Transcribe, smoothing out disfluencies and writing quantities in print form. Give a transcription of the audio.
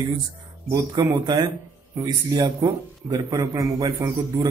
Use बहुत कम होता है, तो इसलिए आपको घर पर अपना मोबाइल फ़ोन को दूर।